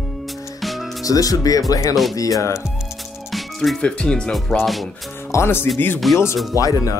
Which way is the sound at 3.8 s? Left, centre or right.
Centre.